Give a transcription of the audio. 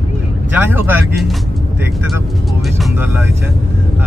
যাই হোক আর কি, দেখতে তো খুবই সুন্দর লাগছে।